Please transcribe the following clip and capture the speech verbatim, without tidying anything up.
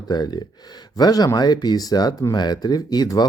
Готелі. Вежа має п'ятдесят метрів і два.